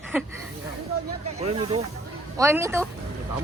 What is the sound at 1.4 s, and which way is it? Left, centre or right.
Speech, centre.